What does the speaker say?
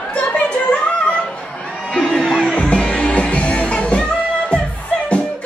Go be.